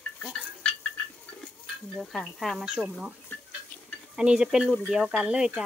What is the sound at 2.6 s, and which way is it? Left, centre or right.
Speech, centre.